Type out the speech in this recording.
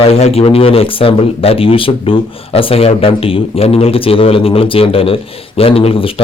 I have given you an example that you should do as I have done to you. ഞാൻ നിങ്ങൾക്ക് ചെയ്ത പോലെ നിങ്ങളും ചെയ്യേണ്ടതിന് ഞാൻ നിങ്ങൾക്ക്.